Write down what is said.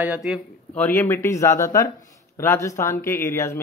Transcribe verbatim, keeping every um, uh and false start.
जाती है और ये मिट्टी ज्यादातर राजस्थान के एरियाज में।